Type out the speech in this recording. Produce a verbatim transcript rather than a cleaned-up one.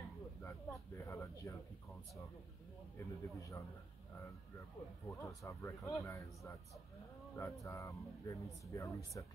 That they had a J L P councillor in the division, and the voters have recognized that that um, there needs to be a reset.